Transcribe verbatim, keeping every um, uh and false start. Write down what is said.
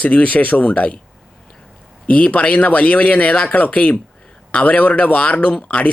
സ്ഥിതിവിശേഷവും ഉണ്ടായി. ഈ പറയുന്ന വലിയ വലിയ നേതാക്കളൊക്കെയും അവരവരുടെ വാർഡും അടി.